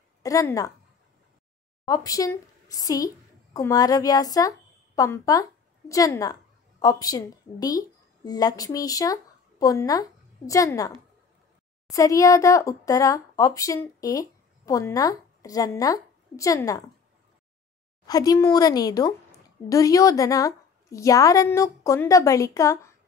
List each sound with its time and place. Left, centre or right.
0.2 s a woman's voice: centre
1.9 s a woman's voice: centre
18.0 s a woman's voice: centre